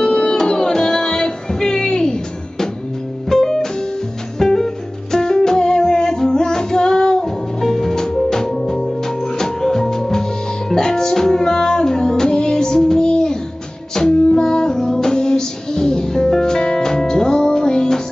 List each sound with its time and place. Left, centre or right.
0.0 s music: left